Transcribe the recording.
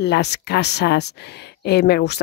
Las casas, me gusta.